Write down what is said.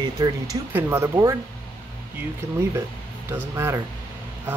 32-pin motherboard, you can leave it. It doesn't matter.